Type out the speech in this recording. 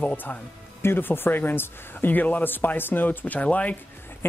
All time. Beautiful fragrance. You get a lot of spice notes, which I like.